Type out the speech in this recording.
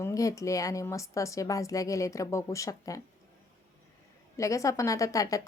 घेतले आणि मस्त असे भाजल्या गेले, तर बघू शकता. लगेच आपण आता ताटात.